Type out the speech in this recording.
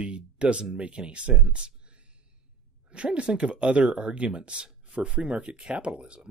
Doesn't make any sense. I'm trying to think of other arguments for free market capitalism.